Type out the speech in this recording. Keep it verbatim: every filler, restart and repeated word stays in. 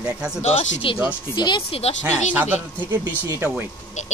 লেখা আছে দশ কেজি, দশ কেজি। সিরিয়াসলি দশ কেজি? হ্যাঁ, সাদার থেকে বেশি এটা ওয়েট।